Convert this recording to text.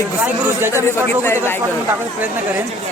काय करू, ज्याच्या मी spot बघू त्याचा spot मी दाखवायचा प्रयत्न करेन.